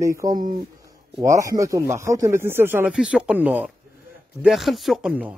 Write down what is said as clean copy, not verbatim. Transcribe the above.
عليكم ورحمة الله. خوتنا ما تنساوش أنا في سوق النور، داخل سوق النور.